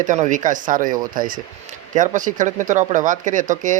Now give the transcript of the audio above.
તેનો વિકાસ સારો એવો થાય છે. ત્યાર પછી ખેડૂત મિત્રો, આપણે વાત કરીએ તો કે